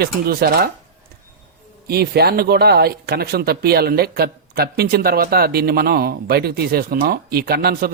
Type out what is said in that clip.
చూసారా, ఈ ఫ్యాన్ కూడా కనెక్షన్ తప్పియాలండి. తప్పించిన తర్వాత దీన్ని మనం బయటకు తీసేసుకుందాం. ఈ కండెన్సర్.